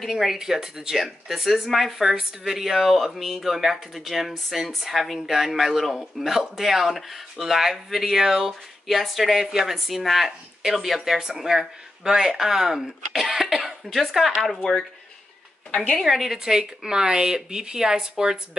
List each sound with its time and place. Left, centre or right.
0.0 s speech: centre
15.7 s a woman's voice: left
16.2 s speech: centre